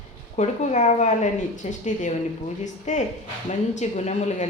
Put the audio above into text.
కొడుకు కావాలని షష్ఠీదేవిని పూజిస్తే మంచి గుణములు.